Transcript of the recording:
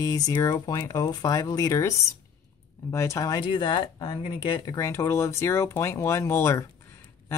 0.05 liters. And by the time I do that, I'm going to get a grand total of 0.1 molar.